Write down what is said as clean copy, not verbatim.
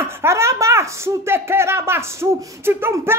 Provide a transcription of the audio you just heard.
Arabaçu, tequerabaçu. Te dou um pé.